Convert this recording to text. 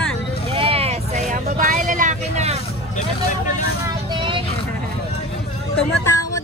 Yes, ayan. Babae, lalaki na. Ito naman ang ating Tumatawa.